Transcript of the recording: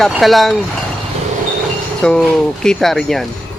Up ka lang. So, kita rin yan.